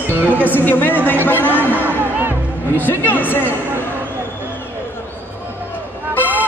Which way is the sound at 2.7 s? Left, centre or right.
Left.